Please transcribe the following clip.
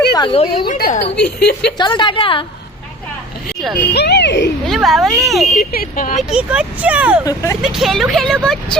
পাগল। চলো টাটা। চলো। বলে বাবালে, তুমি কি করছো? তুমি খেলু খেলু করছো।